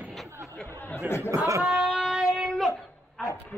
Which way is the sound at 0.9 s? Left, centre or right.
Left.